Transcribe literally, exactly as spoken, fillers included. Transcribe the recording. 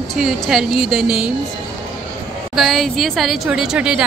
To tell you the names. Guys, ये सारे छोटे छोटे।